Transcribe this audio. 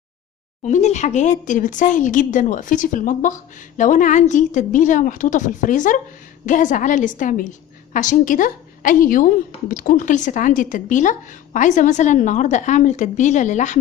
ومن الحاجات اللي بتسهل جدا وقفتي في المطبخ لو أنا عندي تتبيلة محطوطة في الفريزر جاهزة على الاستعمال. عشان كده اي يوم بتكون خلصت عندي التتبيلة وعايزة مثلا النهاردة اعمل تتبيلة للحمة.